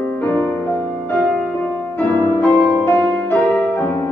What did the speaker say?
(no speech)